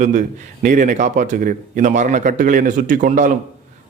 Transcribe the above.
நீர் என்னை காப்பாற்றுகிறீர். இந்த மரண கட்டுகள் என்னை சுற்றி கொண்டாலும்.